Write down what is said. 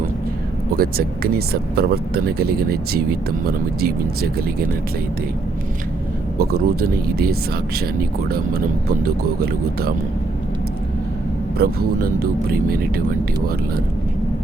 ఒక చక్కని సత్ప్రవర్తన కలిగిన జీవితం మనము జీవించగలిగినట్లయితే ఒక రోజున ఇదే సాక్ష్యాన్ని కూడా మనం పొందుకోగలుగుతాము. ప్రభువునందు ప్రియమైనటువంటి వాళ్ళ.